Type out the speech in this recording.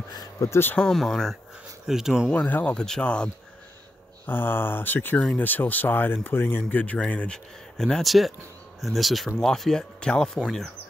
But this homeowner is doing one hell of a job securing this hillside and putting in good drainage. And that's it. And this is from Lafayette, California.